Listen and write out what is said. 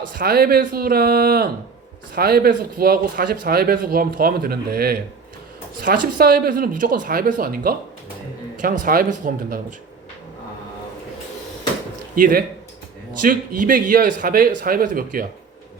4의 배수랑 4의 배수 구하고 44의 배수 구하면 더하면 되는데 44의 배수는 무조건 4의 배수 아닌가? 네. 그냥 4의 배수 구하면 된다는 거지. 아, 오케이. 이해돼? 네. 즉 200 이하의 4의 배수 몇 개야?